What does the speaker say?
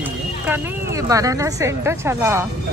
కానీ బనానాస్ ఏంటో చాలా.